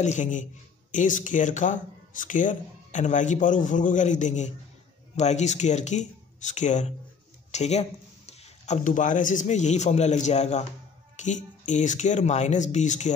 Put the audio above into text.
लिखेंगे? ए स्क्वायर का square and Y की पावर 4 को क्या लिख देंगे? वाई की स्क्वायर की स्क्वायर, ठीक है। अब दोबारा से इसमें यही फॉर्मूला लग जाएगा कि a square minus b square।